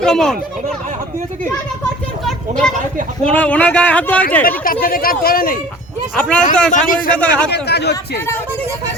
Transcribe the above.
আক্রমণ। ওনার গায়ে হাত দেওয়া হয়েছে। আপনারা তো সাংবাদিকতা হাত কাজ হচ্ছে।